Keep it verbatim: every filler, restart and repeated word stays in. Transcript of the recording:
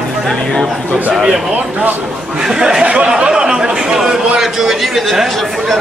Nel delirio più totale. Muore giovedì, venerdì.